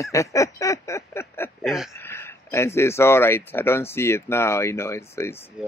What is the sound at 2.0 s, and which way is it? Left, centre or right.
Speech, centre.